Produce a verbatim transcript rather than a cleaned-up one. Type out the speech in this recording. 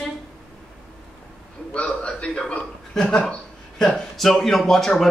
Well, I think I will. Of course. Yeah. So, you know, watch our website.